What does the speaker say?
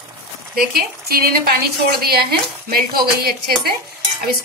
देखिए चीनी ने पानी छोड़ दिया है, मेल्ट हो गई है अच्छे से। अब इसको